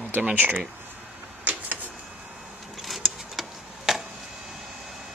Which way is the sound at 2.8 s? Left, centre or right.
Centre.